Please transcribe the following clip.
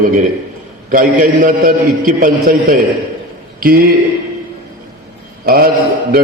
वगैरे. काही काहींना तर इतकी पंचायत आहे की आज.